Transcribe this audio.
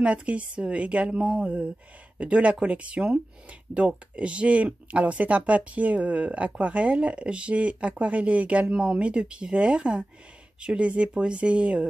Matrice également de la collection. Donc alors c'est un papier aquarelle. J'ai aquarellé également mes deux piverts. Je les ai posés.